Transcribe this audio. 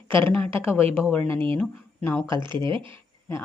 ಕರ್ನಾಟಕ ವೈಭವ ವರ್ಣನೆಯನ್ನು ನಾವು ಕಲ್ತಿದ್ದೇವೆ.